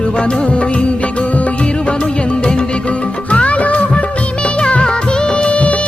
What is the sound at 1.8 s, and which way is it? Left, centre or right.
Music, left.